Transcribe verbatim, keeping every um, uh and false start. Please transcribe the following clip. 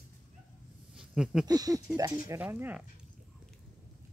Đặt cái đó nhá.